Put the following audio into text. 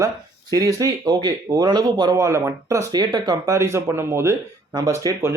Seriously okay, ஓரளவு பரவாயில்ல. மற்ற ஸ்டேட்டை கம்பேரிசன் பண்ணும்போது நம்ம ஸ்டேட் கொஞ்சம்.